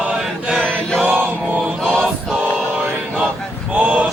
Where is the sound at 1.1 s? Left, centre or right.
Right.